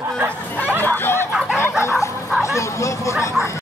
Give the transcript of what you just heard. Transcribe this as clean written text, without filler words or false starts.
Στο λόφο Πανί.